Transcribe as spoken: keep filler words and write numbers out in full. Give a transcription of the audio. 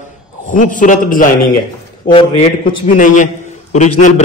खूबसूरत डिजाइनिंग है और रेट कुछ भी नहीं है, ओरिजिनल।